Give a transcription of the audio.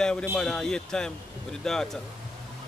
Time with the mother and 8 time with the daughter.